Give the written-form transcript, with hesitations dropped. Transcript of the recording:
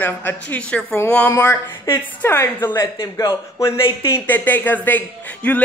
A t-shirt from Walmart, it's time to let them go. When they think that you.